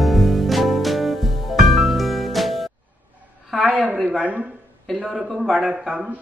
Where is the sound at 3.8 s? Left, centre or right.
Right.